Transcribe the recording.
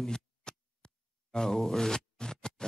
Ni tao or.